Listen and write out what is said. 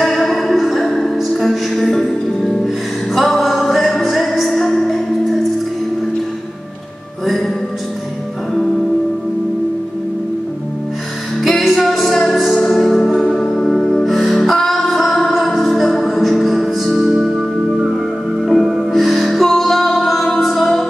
ხელის გაშვერილი, ყოველ დღე მზესთან ერთად დგება და ვერ ჯდება. გიზოსებს ახალგაზრდა ვაჟკაცი.